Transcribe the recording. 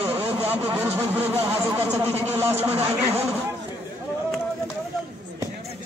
और यहाँ पे बोनस पॉइंट फिर एक बार हासिल कर सकती है, क्योंकि लास्ट मिनट।